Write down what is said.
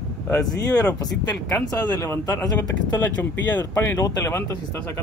Así, pero pues sí te alcanzas de levantar. Haz de cuenta que esta es la chompilla del pan y luego te levantas y estás acá.